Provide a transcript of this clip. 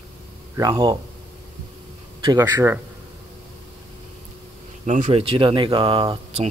然后这个是冷水机的那个总。